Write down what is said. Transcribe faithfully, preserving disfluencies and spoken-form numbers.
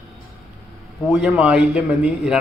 പൂയം, ആയില്യം എന്നീ.